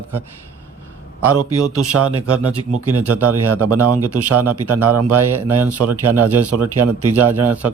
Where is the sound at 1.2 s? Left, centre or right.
Right.